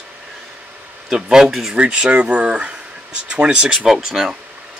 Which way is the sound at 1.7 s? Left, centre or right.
Right.